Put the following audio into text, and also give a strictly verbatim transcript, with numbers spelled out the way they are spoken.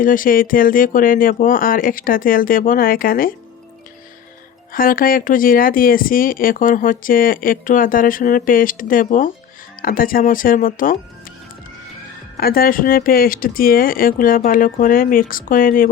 সেই তেল দিয়ে করে নেব, আর এক্সট্রা তেল দেব না এখানে। হালকা একটু জিরা দিয়েছি। এখন হচ্ছে একটু আদা রসুনের পেস্ট দেব আধা চামচের মতো। আদা রসুনের পেস্ট দিয়ে এগুলা ভালো করে মিক্স করে নেব।